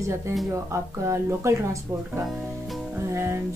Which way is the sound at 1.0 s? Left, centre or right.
Right.